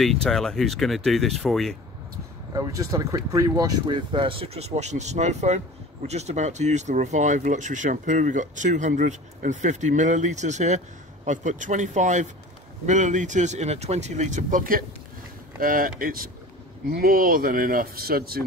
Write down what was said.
Detailer who's going to do this for you. We've just had a quick pre-wash with Citrus Wash and Snowfoam. We're just about to use the Revive Luxury Shampoo. We've got 250 milliliters here. I've put 25 milliliters in a 20 litre bucket. It's more than enough suds in.